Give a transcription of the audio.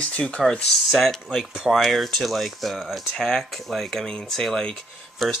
These two cards set like prior to like the attack, like I mean, say like first